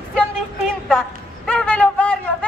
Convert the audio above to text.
Distinta, desde los barrios.